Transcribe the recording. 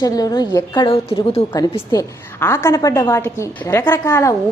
ఎక్కడో తిరుగుతూ కనిపిస్తే ఆ కనపడ్డ వాటికి రకరకాల.